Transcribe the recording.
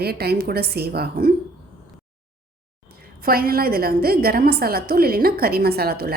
Time கூட save ஆகும். ஃபைனலாக இதில் வந்து கரம் மசாலா தூள் இல்லைன்னா கறி மசாலா தூள்.